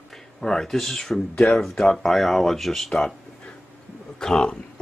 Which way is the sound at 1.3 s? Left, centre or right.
Left.